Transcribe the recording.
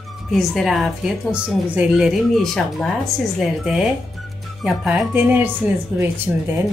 Bizlere afiyet olsun güzellerim. İnşallah sizler de yapar denersiniz güveçimden.